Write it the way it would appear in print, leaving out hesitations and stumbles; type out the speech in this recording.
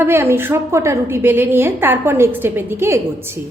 আমি সব কটা রুটি বেলে নিয়ে তারপর নেক্সট স্টেপের দিকে এগোচ্ছি।